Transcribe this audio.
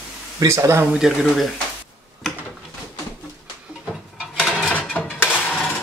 Bariis cadahan wuu diyaar garoobaya.